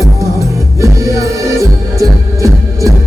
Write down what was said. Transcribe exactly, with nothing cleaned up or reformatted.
เพียงเจ็บเจ็บเจ็บเจ็บ